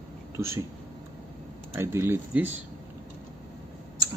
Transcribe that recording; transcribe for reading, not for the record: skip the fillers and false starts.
To see. I delete this.